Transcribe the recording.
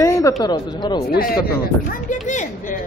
円だったら私払う。美味しかったので。 300円で。